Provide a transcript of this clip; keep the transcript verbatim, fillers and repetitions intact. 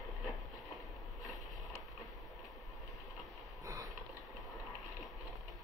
(no speech)